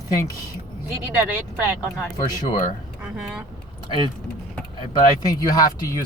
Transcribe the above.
Think This is the red flag or not? For sure. But I think you have to use.